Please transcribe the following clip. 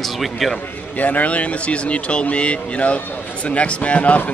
As we can get them. Yeah, and earlier in the season you told me, you know, it's the next man up.